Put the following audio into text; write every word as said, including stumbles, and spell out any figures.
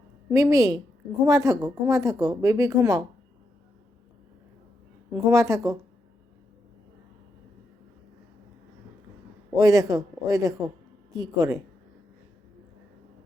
মিমি ঘুমা থাকো, ঘুমা থাকো বেবি, ঘুমাও, ঘুমা থাকো। ওই দেখো, ওই দেখো কি করে।